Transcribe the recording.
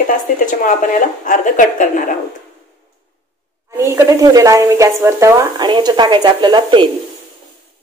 असते, त्याच्यामुळे आपण याला अर्ध कट करणार आहोत. आणि इकडे ठेवलेला आहे मी गॅसवर तवा आणि याच्यात टाकायचं आपल्याला तेल.